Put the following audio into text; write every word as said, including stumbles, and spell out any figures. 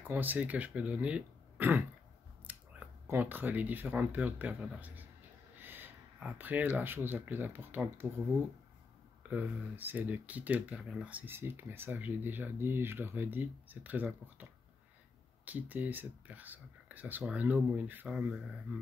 Conseil que je peux donner contre les différentes peurs de pervers narcissique. Après, la chose la plus importante pour vous, euh, c'est de quitter le pervers narcissique. Mais ça, je l'ai déjà dit, je le redis, c'est très important. Quitter cette personne, que ce soit un homme ou une femme, euh,